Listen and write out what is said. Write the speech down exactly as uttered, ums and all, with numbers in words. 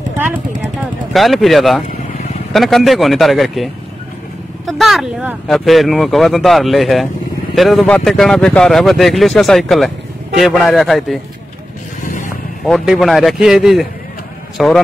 कल फिरा था। कल फिरा था। तने कंधे को नहीं तारे घर के तो धार ले। फिर नु कहा तो धार ले है। तेरे तो बातें करना बेकार है। बस देख लियो इसका साइकिल है के बना रखा थी, ओडी बना रखी है थी। छोरा।